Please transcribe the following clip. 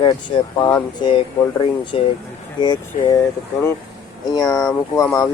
છે, પાન છે, કોલ્ડ્રિંક છે, કેક છે, તો ઘણું અહીંયા મૂકવામાં આવ્યું.